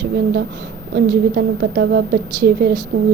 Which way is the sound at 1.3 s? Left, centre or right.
Right.